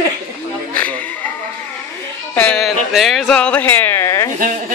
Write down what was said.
And there's all the hair.